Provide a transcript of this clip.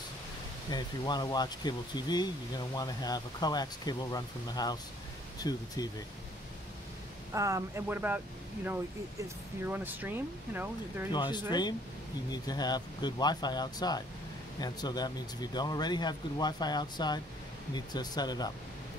And if you want to watch cable TV, you're going to want to have a coax cable run from the house to the TV. And what about, if you want to stream, is there any If you want to issues there? stream, you need to have good Wi-Fi outside. And so that means if you don't already have good Wi-Fi outside, you need to set it up.